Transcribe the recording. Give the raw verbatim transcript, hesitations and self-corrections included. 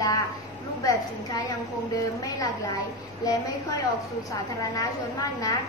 รูปแบบสินค้ายังคงเดิมไม่หลากหลาย และไม่ค่อยออกสู่สาธารณชนมากนัก